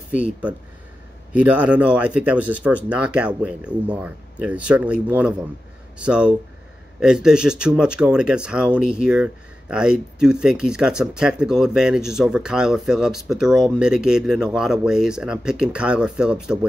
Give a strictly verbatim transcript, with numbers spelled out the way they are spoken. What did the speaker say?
Feet, but he, I don't know. I think that was his first knockout win, Umar. Certainly one of them. So there's just too much going against Raoni here. I do think he's got some technical advantages over Kyler Phillips, but they're all mitigated in a lot of ways, and I'm picking Kyler Phillips to win.